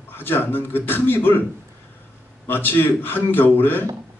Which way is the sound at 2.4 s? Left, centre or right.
Left.